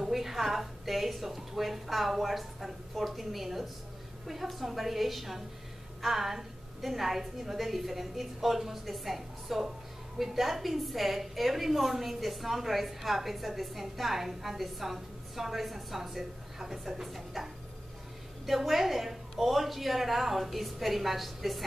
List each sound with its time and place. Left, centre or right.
0.0 s a woman's voice: centre